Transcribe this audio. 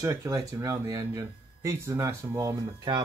Circulating around the engine, heaters are nice and warm in the carb.